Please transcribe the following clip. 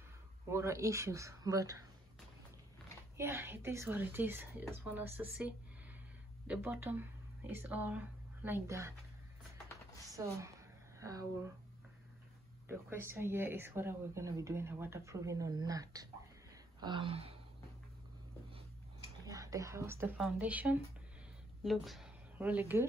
water issues, but yeah, it is what it is. I just want us to see the bottom is all like that. So the question here is whether we're going to be doing a waterproofing or not. Yeah, the house, the foundation looks really good.